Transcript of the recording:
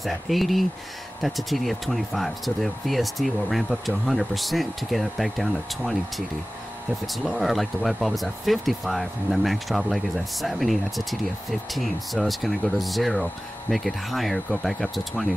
At 80, that's a TD of 25. So the VSD will ramp up to 100% to get it back down to 20 TD. If it's lower, like the wet bulb is at 55 and the max drop leg is at 70, that's a TD of 15. So it's going to go to 0, make it higher, go back up to 20.